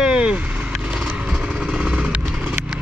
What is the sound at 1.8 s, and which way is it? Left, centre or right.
Vehicle, right.